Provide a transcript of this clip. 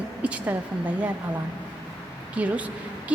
İç tarafında yer alan gyrus.